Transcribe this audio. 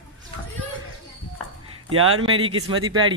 यार मेरी किस्मत ही भैड़ी।